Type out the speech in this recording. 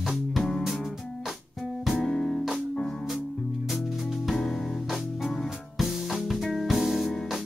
(no speech)